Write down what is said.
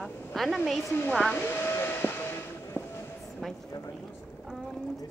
An amazing one. It's my favorite.